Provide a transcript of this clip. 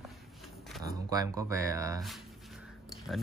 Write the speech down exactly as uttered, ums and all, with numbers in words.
À, hôm qua em có về uh,